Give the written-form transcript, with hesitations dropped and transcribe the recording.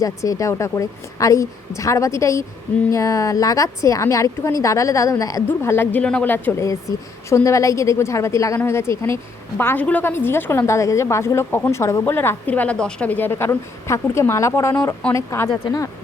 যাচ্ছে এটা ওটা করে। আর এই ঝাড়বাতিটাই লাগাচ্ছে, আমি আরেকটুখানি দাঁড়ালে দাদা না দূর ভাল লাগছিল না বলে আর চলে এসেছি। সন্ধ্যেবেলায় গিয়ে দেখবো ঝাড়বাতি লাগানো হয়ে গেছে। এখানে বাঁশগুলোকে আমি জিজ্ঞেস করলাম দাদাকে যে বাঁশগুলো কখন সরাবো, বললো রাত্রিবেলা 10টা বেজে যাবে, কারণ ঠাকুরকে মালা পরানোর অনেক কাজ আছে না।